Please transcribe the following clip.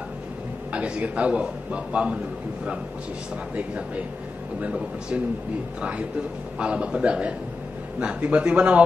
Agak sedikit tahu bahwa Bapak menduduki beberapa posisi strategi sampai kemudian Bapak pensiun di terakhir itu kepala Bapeda ya. Nah, tiba-tiba nama